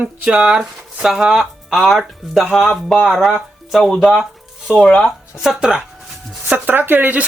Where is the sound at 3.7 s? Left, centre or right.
Centre.